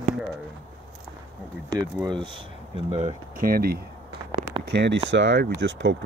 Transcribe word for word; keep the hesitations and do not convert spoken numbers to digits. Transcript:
Okay. What we did was in the candy, the candy side, we just poked